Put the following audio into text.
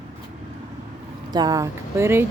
Так, перейдемо.